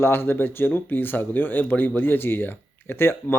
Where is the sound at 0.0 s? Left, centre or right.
Left.